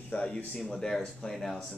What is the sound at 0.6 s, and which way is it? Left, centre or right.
Speech, centre.